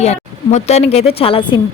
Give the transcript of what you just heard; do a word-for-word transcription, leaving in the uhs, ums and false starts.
మొత్తానికైతే చాలా సింపుల్.